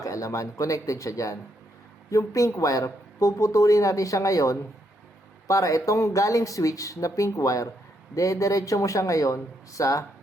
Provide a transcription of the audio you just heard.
Pakialaman, connected siya dyan. Yung pink wire, puputulin natin siya ngayon para itong galing switch na pink wire, dediretso mo siya ngayon sa